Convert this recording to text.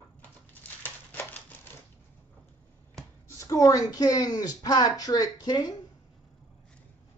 Scoring Kings, Patrick Kane.